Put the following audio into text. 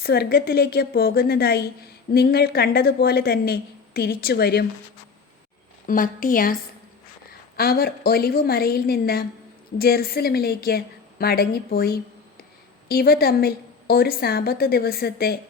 സ്വർഗത്തിലേക്ക് പോകുന്നതായി നിങ്ങൾ കണ്ടതുപോലെ തന്നെ തിരിച്ചുവരും. മത്തിയാസ്. അവർ ഒലിവുമലയിൽ നിന്ന് ജെറുസലേമിലേക്ക് മടങ്ങിപ്പോയി. ഇവ തമ്മിൽ ഒരു സാബത്ത് ദിവസത്തെ